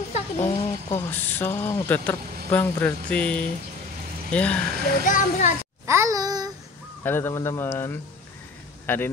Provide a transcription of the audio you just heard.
Oh, kosong, udah terbang berarti. Ya. Ya udah ambil aja. Halo. Halo teman-teman. Hari ini